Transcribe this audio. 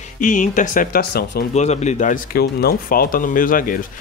E interceptação, são duas habilidades que eu não falta nos meus zagueiros.